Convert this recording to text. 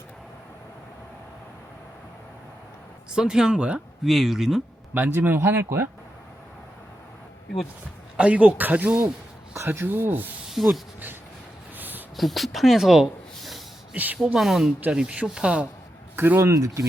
썬팅한 거야? 위에 유리는? 만지면 화낼 거야? 이거 가죽 이거 그 쿠팡에서 15만원짜리 쇼파 그런 느낌이.